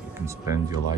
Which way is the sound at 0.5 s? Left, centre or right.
Centre.